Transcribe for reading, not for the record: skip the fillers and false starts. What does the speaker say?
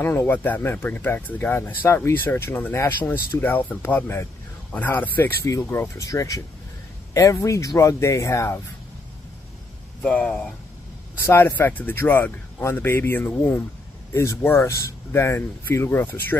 I don't know what that meant. Bring it back to the garden. I start researching on the National Institute of Health and PubMed on how to fix fetal growth restriction. Every drug they have, the side effect of the drug on the baby in the womb is worse than fetal growth restriction.